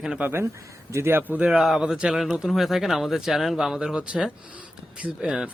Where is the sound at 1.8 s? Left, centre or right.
Centre.